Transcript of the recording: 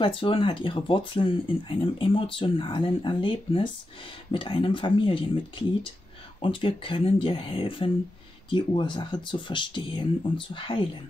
Situation hat ihre Wurzeln in einem emotionalen Erlebnis mit einem Familienmitglied und wir können dir helfen, die Ursache zu verstehen und zu heilen.